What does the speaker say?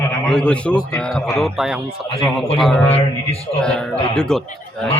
লৈ গৈছোঁ। সদৌ টাই আহোম ছাত্ৰ সন্থাৰ উদ্যোগত।